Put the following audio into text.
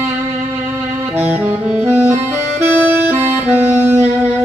(no speech)